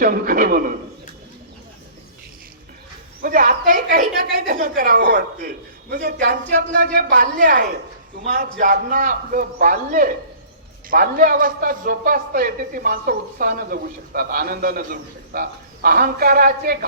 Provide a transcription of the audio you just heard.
शंकर म्हणून. म्हणजे आताही काही ना काही त्यांना करावं वाटते. म्हणजे त्यांच्यातलं जे बाल्य आहे, तुम्हाला ज्यांना आपलं बाल्य अवस्था जोपासता येते, ती माणसं उत्साहानं जगू शकतात, आनंदानं जगू शकतात. अहंकाराचे.